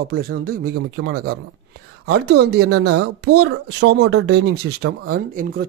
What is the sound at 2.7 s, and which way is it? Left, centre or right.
Speech, right.